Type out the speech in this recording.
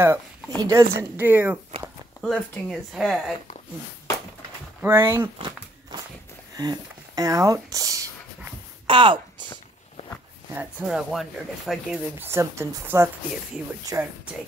Oh, he doesn't do lifting his head. Bring out. Out. That's what I wondered, if I gave him something fluffy, if he would try to take.